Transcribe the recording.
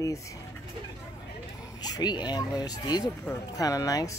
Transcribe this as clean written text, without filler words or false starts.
These tree antlers, these are kind of nice.